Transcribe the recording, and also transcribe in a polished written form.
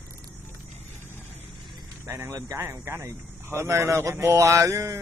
Đây đang lên cá, con cá này hơi Con này là con bò chứ.